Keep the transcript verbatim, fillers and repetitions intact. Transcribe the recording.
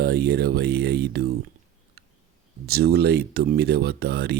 ఇరవై ఐదు జూలై తొమ్మిదవ తారీఖు.